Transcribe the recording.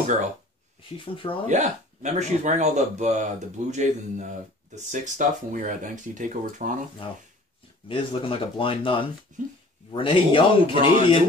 Girl. Is she from Toronto? Yeah. Remember she was wearing all the Blue Jays and the Six stuff when we were at NXT TakeOver Toronto? No. Miz looking like a blind nun. Renee Young, Canadian.